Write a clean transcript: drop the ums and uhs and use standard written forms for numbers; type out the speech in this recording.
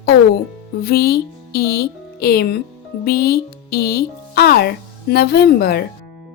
November, November.